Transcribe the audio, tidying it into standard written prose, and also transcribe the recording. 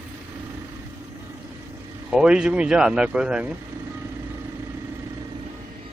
거의 지금 이제는 안 날 거예요, 사장님.